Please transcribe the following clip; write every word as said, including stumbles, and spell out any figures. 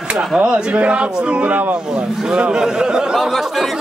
No, ale dívej na to, vole, to dávám, vole, to dávám. Mám za čtyři.